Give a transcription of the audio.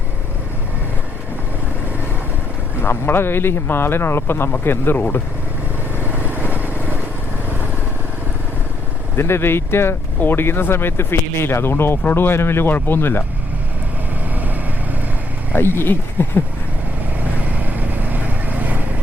നമ്മളെ കയ്യിൽ ഹിമാലയനുള്ളപ്പോൾ നമുക്ക് എന്ത് റോഡ്. ഇതിന്റെ വെയിറ്റ് ഓടിക്കുന്ന സമയത്ത് ഫീൽ ചെയ്യില്ല, അതുകൊണ്ട് ഓഫ് റോഡ് പോയാലും വലിയ കുഴപ്പമൊന്നുമില്ല. അയ്യേ.